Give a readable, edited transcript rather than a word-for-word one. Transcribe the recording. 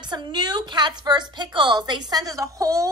Some new Cats vs. Pickles. They sent us a whole